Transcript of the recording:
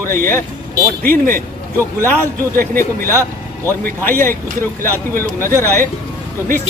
रही है और दिन में जो गुलाल जो देखने को मिला और मिठाइयाँ एक दूसरे को खिलाते हुए लोग नजर आए, तो निश्चित।